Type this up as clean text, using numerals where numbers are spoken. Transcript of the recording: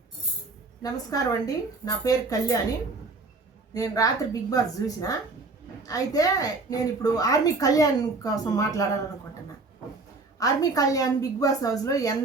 నమస్కారం అండి, నా పేరు కళ్యాణి. నేను రాత్రి బిగ్ బాస్ చూసిన. అయితే నేను ఇప్పుడు ఆర్మీ కళ్యాణ్ కోసం మాట్లాడాలనుకుంటున్నా. Army Kalyan big boss హౌస్లో.